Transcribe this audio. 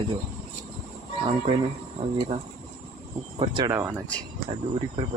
જો આમ કહીને આ વેલા ઉપર ચડાવવાના છે આ દોરી પર.